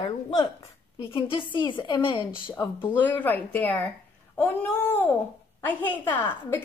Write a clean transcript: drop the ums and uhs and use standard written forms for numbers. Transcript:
Look, you can just see his image of blue right there. Oh no, I hate that.